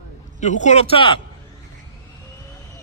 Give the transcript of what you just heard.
Yo, who caught up top?